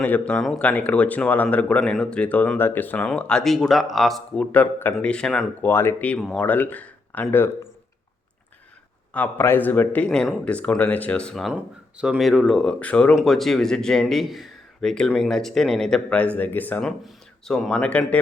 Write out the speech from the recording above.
చెప్తున్నాను. కానీ ఇక్కడికి వచ్చిన వాళ్ళందరికీ కూడా నేను 3000 దాకా ఇస్తున్నాను. అది కూడా ఆ scooter condition and quality, model and ఆ ప్రైస్ బట్టి నేను డిస్కౌంట్ అనేది చేస్తున్నాను. సో మీరు షోరూమ్కి వచ్చి విజిట్ చేయండి. వెహికల్ మీకు నచ్చితే నేనైతే ప్రైస్ తగ్గిస్తాను. సో మనకంటే.